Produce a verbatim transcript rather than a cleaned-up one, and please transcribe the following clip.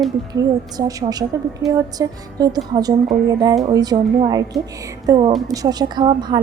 বিক্রি হচ্ছে, আর শশা তো বিক্রি হচ্ছে যেহেতু হজম করিয়ে দেয় ওই জন্য আর কি। তো শশা খাওয়া ভালো।